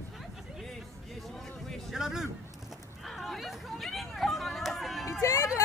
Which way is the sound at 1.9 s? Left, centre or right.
Centre.